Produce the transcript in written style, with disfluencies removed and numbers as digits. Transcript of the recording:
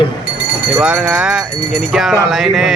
இங்க பாருங்க, இங்கே நிற்காங்களா லைனு.